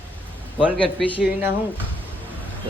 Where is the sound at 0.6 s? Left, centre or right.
Centre.